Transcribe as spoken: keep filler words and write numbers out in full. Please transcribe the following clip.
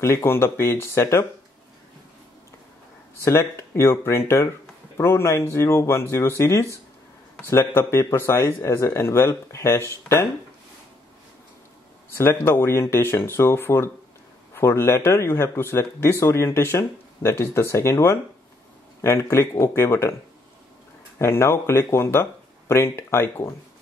Click on the page setup. Select your printer Pro nine zero one zero series. Select the paper size as an envelope hash ten. Select the orientation. So for, for letter you have to select this orientation, that is the second one, and click OK button. And now click on the print icon.